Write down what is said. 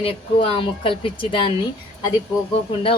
ఎక్కువ మొక్కలు పిచ్చిదాన్ని, అది పోకోకుండా.